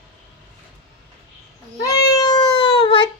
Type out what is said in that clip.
അയ്യോ.